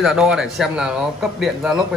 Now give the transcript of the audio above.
Bây giờ đo để xem là nó cấp điện ra lốc.